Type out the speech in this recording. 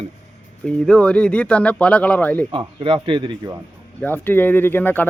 ഇത് ഒരു ഇതിൽ തന്നെ പല കളറായില്ലേ? ആ, ഗ്രാഫ്റ്റ് ചെയ്തിരിക്കുവാണ്. ഗ്രാഫ്റ്റ് ചെയ്തിരിക്കുന്ന.